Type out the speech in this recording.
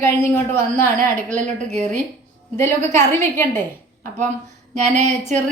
കഴിഞ്ഞിങ്ങോട്ട് വന്നാണ് അടുക്കളയിലോട്ട് കയറി എന്തെങ്കിലുമൊക്കെ കറി വെക്കണ്ടേ. അപ്പം ഞാൻ ചെറിയ